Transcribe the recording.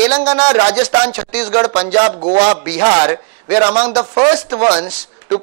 Telangana, Rajasthan, Chhattisgarh, Punjab, Goa, Bihar were among the first ones to